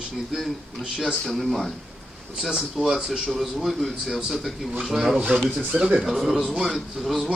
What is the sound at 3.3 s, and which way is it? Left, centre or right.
A man's voice, centre.